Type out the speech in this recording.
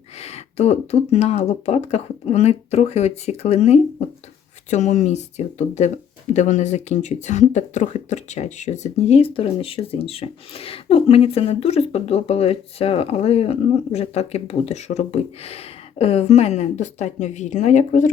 То тут на лопатках вони трохи оці клини, от в цьому місці, тут, де вони закінчуються, вони так трохи торчать, що з однієї сторони, що з іншої. Ну, мені це не дуже сподобалося, але, ну, вже так і буде, що робити. В мене достатньо вільно, як ви